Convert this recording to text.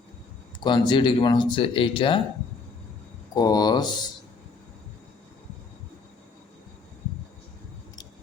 কস 0 degree মান হচ্ছে এইটা, কস।